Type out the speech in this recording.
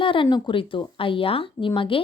ಎಲ್ಲರನ್ನು ಕುರಿತು, ಅಯ್ಯಾ, ನಿಮಗೆ.